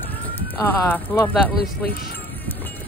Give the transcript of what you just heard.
Love that loose leash.